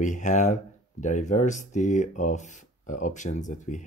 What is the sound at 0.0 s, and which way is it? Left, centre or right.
Speech, left.